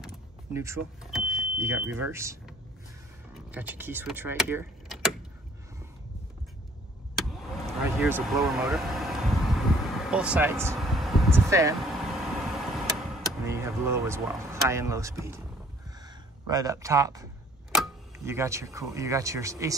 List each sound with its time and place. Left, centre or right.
0.0 s vehicle: centre
2.0 s speech: centre
8.0 s speech: centre
9.8 s a sound: centre
16.4 s speech: centre